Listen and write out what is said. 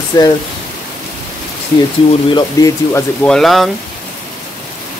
Yourself. Stay tuned, we'll update you as it go along.